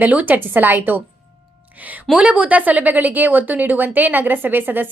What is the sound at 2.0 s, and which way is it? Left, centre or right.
A woman's voice, right.